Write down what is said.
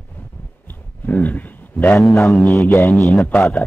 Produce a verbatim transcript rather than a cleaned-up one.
හ්ම්. දැන් නම් මේ ගෑණි එන පාටයි.